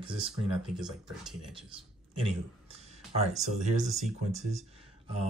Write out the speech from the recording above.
Because this screen I think is like 13 inches. Anywho, all right, so here's the sequences.